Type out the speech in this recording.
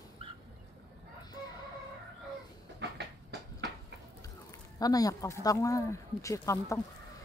Đó là nhặt còn tông á, chỉ còn tông.